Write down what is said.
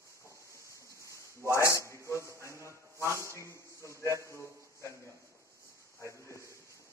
Why? Because I'm not punching, so that will send me up. I do this.